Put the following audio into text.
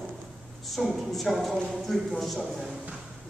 圣徒相通，罪得赦免。